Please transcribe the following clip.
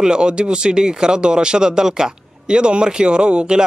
Oo dib usii dhigi kara doorashada dalka, iyadoo markii hore uu.